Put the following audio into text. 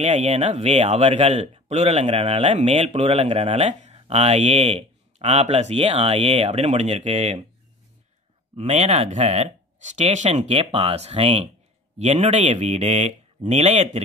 இல்லையா? ஏன்னா வே அவர்கள் ப்ளூரலுங்கிறனால, மேல் ப்ளூரலுங்கிறனால ஆ ஏ, ஆ ப்ளஸ் ஏ ஆ ஏ அப்படின்னு முடிஞ்சிருக்கு. மேரா கர் station K pass high. என்னுடைய வீடு நிலையத்திற்கு.